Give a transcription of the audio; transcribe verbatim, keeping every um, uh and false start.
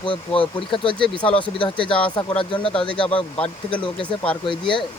পরীক্ষা চলছে, বিশাল অসুবিধা হচ্ছে যাওয়া আসা করার জন্য। তাদেরকে আবার বাড়ি থেকে লোক এসে পার করে দিয়ে।